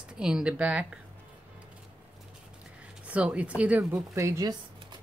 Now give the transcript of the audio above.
In the back. So it's either book pages.